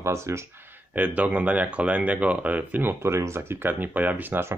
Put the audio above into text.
Was już do oglądania kolejnego filmu, który już za kilka dni pojawi się na naszym